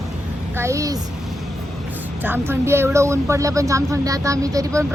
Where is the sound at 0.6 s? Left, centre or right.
Centre.